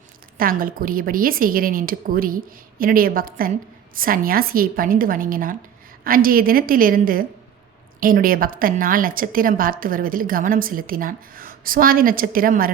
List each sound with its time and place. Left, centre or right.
0.3 s a woman's voice: right